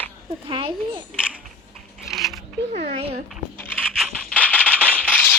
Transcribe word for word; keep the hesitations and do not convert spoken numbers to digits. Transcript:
สุดท้ายพี่ พี่หายเหรอ